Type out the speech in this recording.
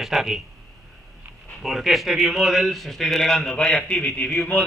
Está aquí. Porque este ViewModel se estoy delegando by activity ViewModel.